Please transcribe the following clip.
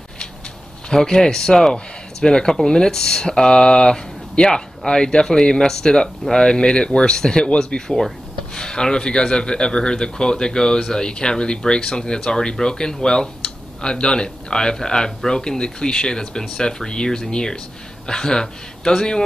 Okay, so it's been a couple of minutes. Yeah, I definitely messed it up. I made it worse than it was before. I don't know if you guys have ever heard the quote that goes, you can't really break something that's already broken. Well, I've done it. I've broken the cliche that's been said for years and years. Doesn't even